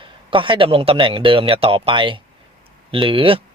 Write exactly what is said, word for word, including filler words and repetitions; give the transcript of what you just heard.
ก็ให้ดำรงตำแหน่งเดิมเนี่ยต่อไป หรือ